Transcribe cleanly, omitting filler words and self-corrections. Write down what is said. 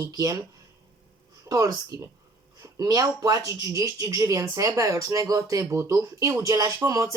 Polskim. Miał płacić 30 grzywien srebra rocznego trybutu i udzielać pomocy.